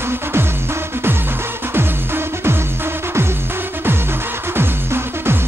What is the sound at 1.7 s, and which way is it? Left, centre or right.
Music, right.